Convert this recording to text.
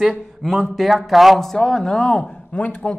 Manter a calma. Você, oh, não, muito.